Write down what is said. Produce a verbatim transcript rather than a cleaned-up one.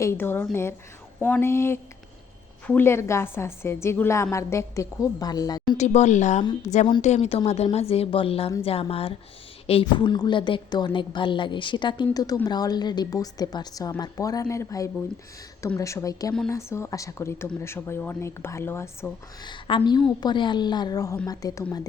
এই ধরনের অনেক ফুলের গাছ আছে যেগুলো আমার দেখতে খুব ভাল লাগে। যেমনটি বললাম, যেমনটি আমি তোমাদের মাঝে বললাম যে আমার এই ফুলগুলো দেখতে অনেক ভাল লাগে, সেটা কিন্তু তোমরা অলরেডি বুঝতে পারছো। আমার পরাণের ভাই বোন, তোমরা সবাই কেমন আছো? আশা করি তোমরা সবাই অনেক ভালো আছো। আমিও উপরে আল্লাহর রহমাতে তোমাদের।